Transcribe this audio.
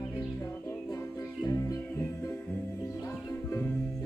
(no speech)